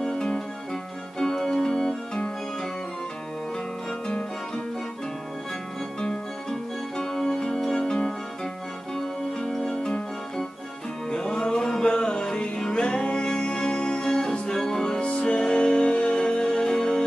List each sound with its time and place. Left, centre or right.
0.0 s music: centre
5.9 s music: centre
11.1 s music: centre